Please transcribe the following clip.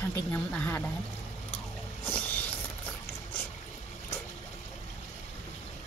ខាងគេញ៉ាំអាហារដែរ។